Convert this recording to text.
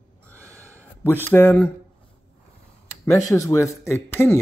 which then meshes with a pinion.